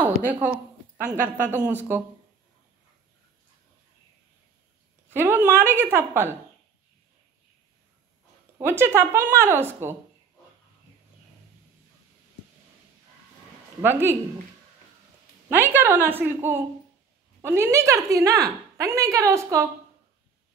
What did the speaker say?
देखो तंग करता तुम उसको, फिर वो मारेगी थप्पड़। वो थप्पड़ मारो उसको। बगी नहीं करो ना सिल्कू, वो नहीं करती ना, तंग नहीं करो उसको।